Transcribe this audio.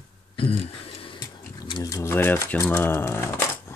Гнездо зарядки на